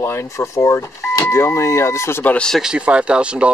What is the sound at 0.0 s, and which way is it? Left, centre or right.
Speech, left.